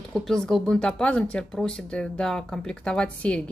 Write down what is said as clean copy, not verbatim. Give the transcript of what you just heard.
Купил с голубым топазом, теперь просит докомплектовать серьги.